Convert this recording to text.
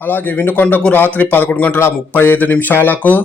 అలాగే వినుకొండకు రాత్రి 11 గంటల 35 నిమిషాలకు.